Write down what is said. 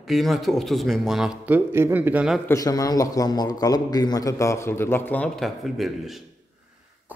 Qiyməti 30 min manatdır. Evin bir dənə döşəmənin laklanmağı qalıb, qiymətə daxildir. Laklanıb təhvil verilir.